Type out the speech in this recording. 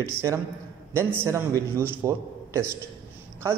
Serum, then serum will used for test.